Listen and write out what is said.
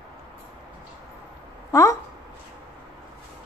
어?